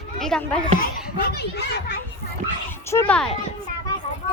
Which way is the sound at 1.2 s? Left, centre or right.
Left.